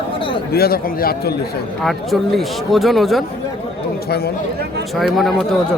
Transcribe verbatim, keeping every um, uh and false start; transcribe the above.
দুই হাজার কম যে আটচল্লিশ। আটচল্লিশ। ওজন ওজন? ছয় মন। ছয় মনের মতো ওজন।